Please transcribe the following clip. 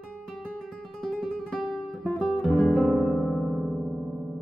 (no speech)